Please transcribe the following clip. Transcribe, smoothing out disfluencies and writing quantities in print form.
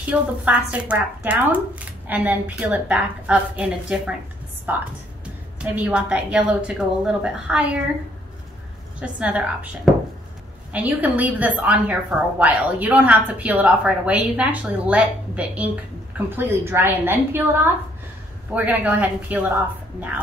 Peel the plastic wrap down and then peel it back up in a different spot. Maybe you want that yellow to go a little bit higher. Just another option. And you can leave this on here for a while. You don't have to peel it off right away. You can actually let the ink completely dry and then peel it off. But we're gonna go ahead and peel it off now.